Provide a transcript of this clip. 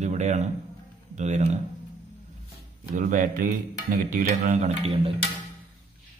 ഇവിടെയാണ് ഇത് വരുന്നത്. ഇതിൽ ബാറ്ററി നെഗറ്റീവിലേക്കാണ് കണക്ട് ചെയ്യേണ്ടത്.